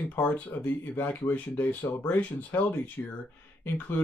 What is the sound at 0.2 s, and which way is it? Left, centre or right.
Speech, left.